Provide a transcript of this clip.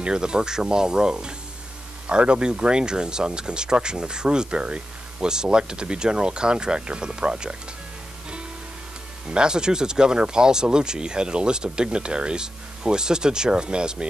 Near the Berkshire Mall Road. R.W. Granger and Sons Construction of Shrewsbury was selected to be general contractor for the project. Massachusetts Governor Paul Cellucci headed a list of dignitaries who assisted Sheriff Masmy